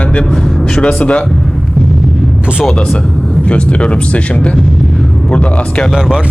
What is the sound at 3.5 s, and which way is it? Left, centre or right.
Speech, left.